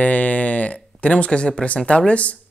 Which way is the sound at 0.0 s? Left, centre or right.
Left.